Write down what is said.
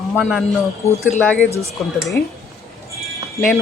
అమ్మ నన్ను కూతురులాగే చూసుకుంటుంది. నేను.